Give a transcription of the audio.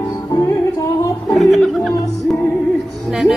Peut apprivoiser.